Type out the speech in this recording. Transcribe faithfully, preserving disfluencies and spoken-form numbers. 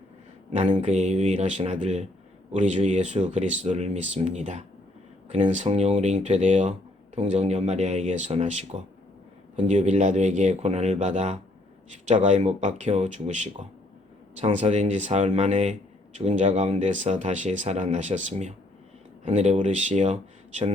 나는 그의 유일하신 아들 우리 주 예수 그리스도를 믿습니다. 그는 성령으로 잉태되어 동정녀 마리아에게서 나시고 본디오 빌라도에게 고난을 받아 십자가에 못 박혀 죽으시고 장사된 지 사흘 만에 죽은 자 가운데서 다시 살아나셨으며 하늘에 오르시어.